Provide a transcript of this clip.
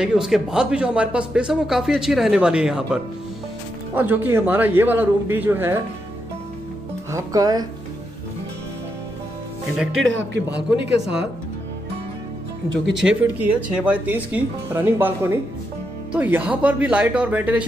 उसके बाद भी जो हमारे पास स्पेस है वो काफ़ी अच्छी रहने वाली है यहाँ पर। और जो कि हमारा ये वाला रूम भी जो है आपका कनेक्टेड है आपकी बालकोनी के साथ, जो कि 6 फीट की है, 6 बाय 30 की रनिंग बालकोनी। तो यहाँ पर भी लाइट और वेंटिलेशन।